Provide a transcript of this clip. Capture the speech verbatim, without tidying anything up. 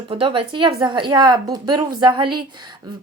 Подобається. Я взагалі, я беру взагалі.